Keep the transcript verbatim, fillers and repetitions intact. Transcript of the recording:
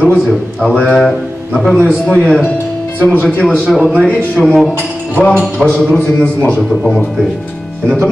Друзів, але, напевно, існує в цьому житті лише одна річ, чому вам ваші друзі не зможуть допомогти. І не тому,